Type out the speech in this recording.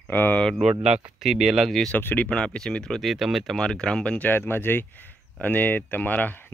1.5 લાખથી 2 લાખ જેવી સબસિડી પણ આપે છે મિત્રો. તે તમે તમારી ગ્રામ પંચાયતમાં જઈ અને તમારા